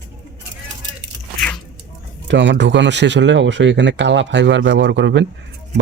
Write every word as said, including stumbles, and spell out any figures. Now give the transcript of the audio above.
তো আমার ঢোকানো শেষ হলে অবশ্যই এখানে কালা ফাইবার ব্যবহার করবেন।